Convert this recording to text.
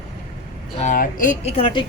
আর এই কালারটা।